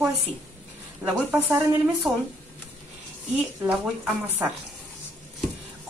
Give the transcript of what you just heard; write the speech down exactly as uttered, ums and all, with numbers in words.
Así. La voy a pasar en el mesón y la voy a amasar.